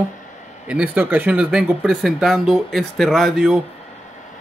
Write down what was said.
En esta ocasión les vengo presentando este radio.